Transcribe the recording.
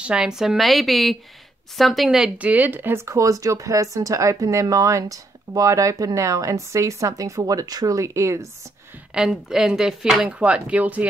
Shame. So maybe something they did has caused your person to open their mind wide open now and see something for what it truly is. And they're feeling quite guilty.